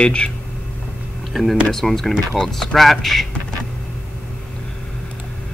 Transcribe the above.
And then this one's going to be called Scratch.